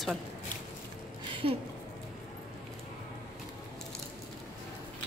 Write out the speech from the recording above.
One.